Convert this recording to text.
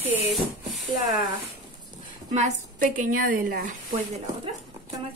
Que es la más pequeña de la otra. Está más